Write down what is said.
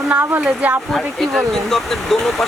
না বলে যে আপু এটা কি বললেন। কিন্তু আপনার দোনো।